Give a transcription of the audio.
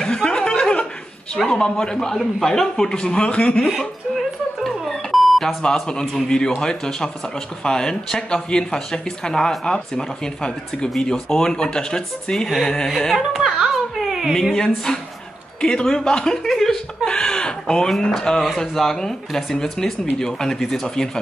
Ich schwöre, man wollte immer alle mit Weihnachten Fotos machen. Du bist so doof. Das war's von unserem Video heute. Ich hoffe, es hat euch gefallen. Checkt auf jeden Fall Steffis Kanal ab. Sie macht auf jeden Fall witzige Videos und unterstützt sie. Hör doch mal auf, ey. Minions. Geht rüber. Und was soll ich sagen? Vielleicht sehen wir uns im nächsten Video. Ah, ne, wir sehen uns auf jeden Fall.